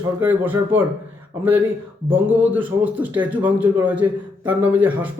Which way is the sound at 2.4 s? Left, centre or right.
Centre.